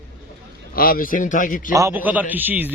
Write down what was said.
Abi senin takipçilerin Aha bu kadar kişi izliyor.